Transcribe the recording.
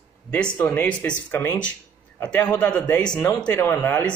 Desse torneio especificamente, até a rodada 10 não terão análise.